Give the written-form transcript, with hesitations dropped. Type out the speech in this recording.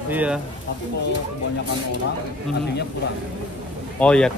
Iya. Tapi kalau kebanyakan orang, artinya kurang. Oh iya.